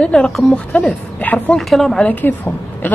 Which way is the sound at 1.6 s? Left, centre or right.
Centre.